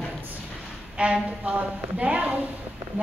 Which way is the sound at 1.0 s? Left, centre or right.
Right.